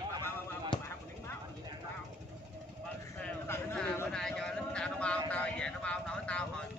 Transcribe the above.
Bữa nay cho lính tao nó bao tao về nó bao nổi tao rồi.